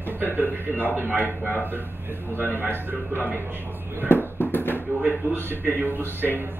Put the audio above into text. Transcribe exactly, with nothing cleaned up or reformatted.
Estou entrando em final de maio com ela, com os animais tranquilamente, né? Eu reduzo esse período sem.